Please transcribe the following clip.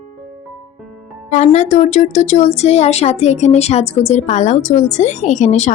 রান্না তোড়জোড় তো চলছে, আর সাথে এখানে সাজগোজের পালাও চলছে। এখানে।